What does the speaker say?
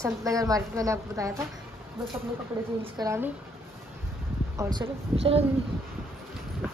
Santnagar market मैंने आपको बताया था, बस अपने कपड़े चेंज कराने। और चलो चलो दीदी।